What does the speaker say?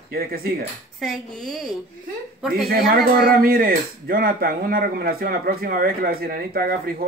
¿Quieres que siga? Seguí. Dice Marco Ramírez, Jonathan, una recomendación: la próxima vez que la sirenita haga frijol.